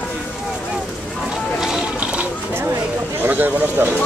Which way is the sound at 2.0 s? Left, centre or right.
Right.